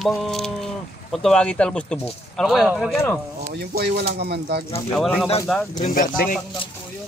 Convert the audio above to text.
Bang kung tawagin talbos tubo. Ano kuya? Ano? Oh, yun po ay walang kamandag. Ah, walang kamandag. Green rat snake.